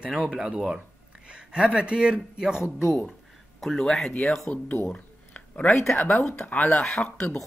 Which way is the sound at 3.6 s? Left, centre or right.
Centre.